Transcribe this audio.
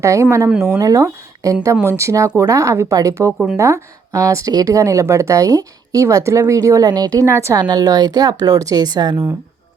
మనం నూనెలో ఎంత ముంచినా కూడా అవి పడిపోకుండా స్ట్రేట్గా నిలబడతాయి. ఈ వత్తుల వీడియోలు అనేటివి నా ఛానల్లో అయితే అప్లోడ్ చేశాను.